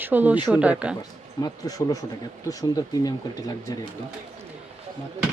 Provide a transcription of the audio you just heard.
1600 টাকা। মাত্র 1600 টাকা। এত সুন্দর premium quality, luxury একদম। মাত্র।